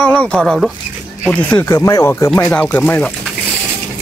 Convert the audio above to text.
ลองถอดออกดู กูสิซื้อเกิบใหม่ ออกเกิบใหม่ ดาวเกิบใหม่หรอก